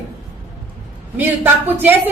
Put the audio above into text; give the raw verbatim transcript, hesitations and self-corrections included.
మీరు తప్పు చేసి.